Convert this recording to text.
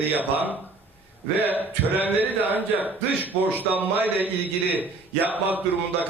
Yapan ve törenleri de ancak dış borçlanmayla ilgili yapmak durumunda.